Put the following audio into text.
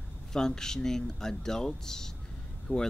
functioning adults who are